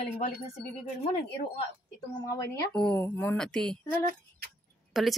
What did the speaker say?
Balik na si baby girl mo nag-iro nga itong mga way niya. Oh, mo na ti. Lala. Palit.